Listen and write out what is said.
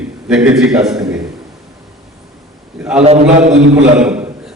দেখেছি কাছ থেকে, আলাভোলা দুধ খোলার মতো।